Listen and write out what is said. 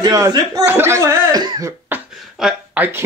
God. Zip, bro, go ahead. I can't.